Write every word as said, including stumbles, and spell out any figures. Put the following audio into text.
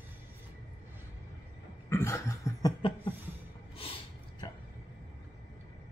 Okay.